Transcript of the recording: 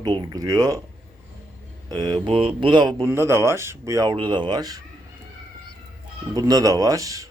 Dolduruyor. Bu da bunda da var. Bu yavruda da var. Bunda da var.